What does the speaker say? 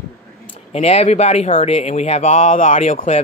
And everybody heard it, and we have all the audio clips.